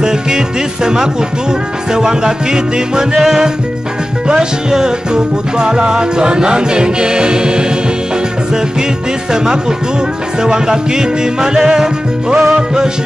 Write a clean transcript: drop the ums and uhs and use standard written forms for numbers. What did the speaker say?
Sekiti semakutu sewanga kiti mwene tweshi yetu butwala twanangenge. Sekiti semakutu sewanga kiti male o tweshi.